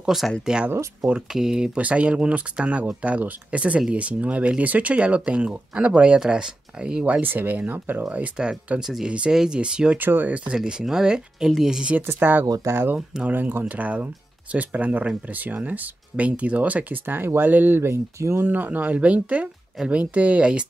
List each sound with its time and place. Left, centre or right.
0.0 s speech: centre
1.3 s speech: centre
1.8 s speech: right
7.1 s speech: right
8.4 s speech: centre
9.0 s speech: right
9.9 s speech: right
10.3 s speech: centre
12.1 s speech: right
12.6 s speech: right
13.3 s speech: right
17.0 s speech: right
17.8 s speech: right
18.4 s speech: right